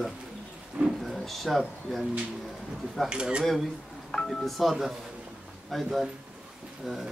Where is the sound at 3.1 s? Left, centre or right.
Centre.